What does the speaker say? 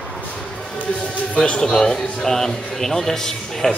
First of all, you know this heavy